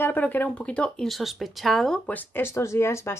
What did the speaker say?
Pero que era un poquito insospechado, pues estos días va a